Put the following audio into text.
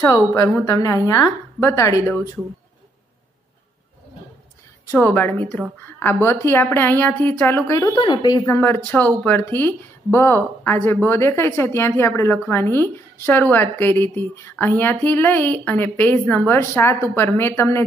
6 ઉપર હું તમને અહીંયા બતાડી દઉં છું. જો બાળમિત્રો, આ બથી આપણે અહીંયાથી ચાલુ કર્યું હતું ને, પેજ નંબર 6 ઉપરથી બ, આ જે બ દેખાય છે ત્યાંથી આપણે લખવાની શરૂઆત કરી હતી. અહીંયાથી લઈ અને પેજ નંબર 7 ઉપર મેં તમને